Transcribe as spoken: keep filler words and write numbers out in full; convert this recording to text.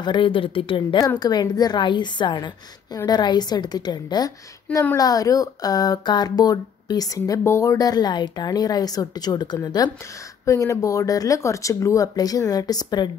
Cover ചെയ്തെടുത്തിട്ടുണ്ട്. നമുക്ക് വേണ്ടത് റൈസാണ്. ഇവിടെ റൈസ് എടുത്തിട്ടുണ്ട്. നമ്മൾ ആ ഒരു കാർഡ്ബോർഡ് പീസിന്റെ ബോർഡറിലായിട്ടാണ് ഈ റൈസ് ഒട്ടിച്ചു കൊടുക്കുന്നത്. അപ്പോൾ ഇങ്ങനെ ബോർഡറിൽ കുറച്ച് ഗ്ലൂ അപ്ലൈ ചെയ്ത് നന്നായിട്ട് സ്പ്രെഡ്.